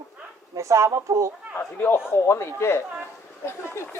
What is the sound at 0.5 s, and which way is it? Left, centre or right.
Speech, right.